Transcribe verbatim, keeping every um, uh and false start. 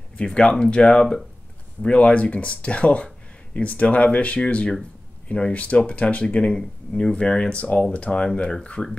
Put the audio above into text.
If you've gotten the jab, realize you can still you can still have issues. You're you know you're still potentially getting new variants all the time that are cre-